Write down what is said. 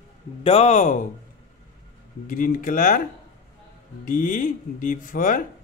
dog. Green color, D, D for.